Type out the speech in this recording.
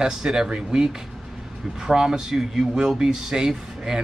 Tested every week. We promise you, you will be safe. And